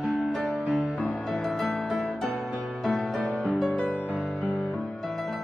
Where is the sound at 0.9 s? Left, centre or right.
Left.